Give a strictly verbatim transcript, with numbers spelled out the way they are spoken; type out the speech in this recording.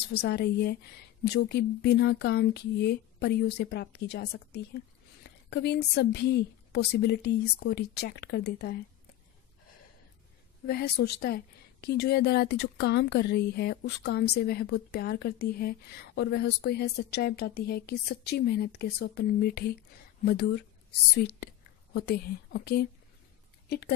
फंसा रही है जो कि बिना काम किए परियों से प्राप्त की जा सकती है। कवि इन सभी पॉसिबिलिटीज़ को रिजेक्ट कर देता है। वह सोचता है कि जो यह दराती जो काम कर रही है, उस काम से वह बहुत प्यार करती है और वह उसको यह सच्चाई बताती है कि सच्ची मेहनत के स्वप्न मीठे, मधुर, स्वीट होते हैं। Okay, it.